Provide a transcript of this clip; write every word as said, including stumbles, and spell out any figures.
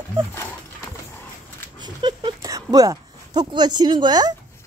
뭐야, 덕구가 지는 거야?